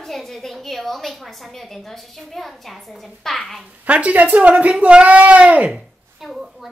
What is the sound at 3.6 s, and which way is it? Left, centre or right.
Speech, right.